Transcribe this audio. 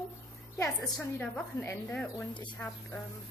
Ja, es ist schon wieder Wochenende und ich habe